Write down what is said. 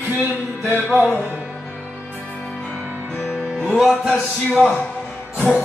んでも私はこ